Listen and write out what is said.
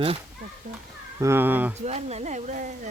ആ. ഇവിടെ.